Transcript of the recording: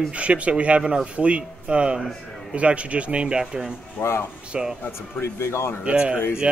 Ships that we have in our fleet is actually just named after him. Wow. So that's a pretty big honor. That's crazy.